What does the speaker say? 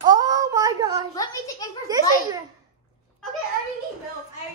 Oh my gosh. Let me take my first bite. Okay, I already need milk.